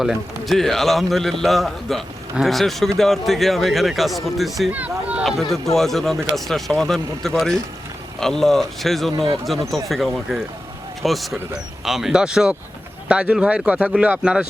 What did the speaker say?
বলেন। জি আলহামদুলিল্লাহ, দেশের সুবিধার থেকে আমি এখানে কাজ করতেছি। আপনাদের দোয়া যেন আমি কাজটা সমাধান করতে পারি, আল্লাহ সেই জন্য যেন তৌফিক আমাকে সহজ করে দেয়। আমি দর্শক, তাইজুল ভাইয়ের কথাগুলো আপনারা।